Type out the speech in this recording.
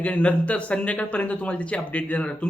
नंतर संध्याकाळपर्यंत तुम्हाला त्याची अपडेट देणार आहे.